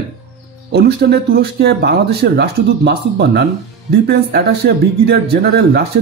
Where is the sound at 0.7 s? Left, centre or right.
Right.